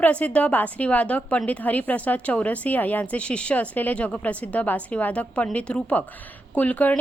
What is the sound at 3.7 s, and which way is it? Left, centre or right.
A woman's voice, left.